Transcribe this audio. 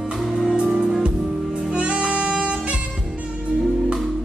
(no speech)